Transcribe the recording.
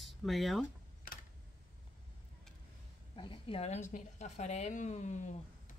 Veieu? Vale. Llavors, mira, agafarem.